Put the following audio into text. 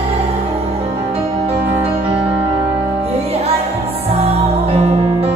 Thì anh sau.